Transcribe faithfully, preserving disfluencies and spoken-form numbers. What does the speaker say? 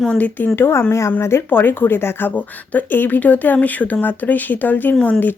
মন্দির তিনটেও আমি আপনাদের পরে ঘুরে দেখাবো। তো এই ভিডিওতে আমি শুধুমাত্র এই শীতলজির মন্দির।